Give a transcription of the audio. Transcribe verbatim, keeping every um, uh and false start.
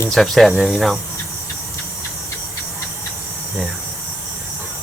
แซ่บๆเลยพี่น้อง เนี่ย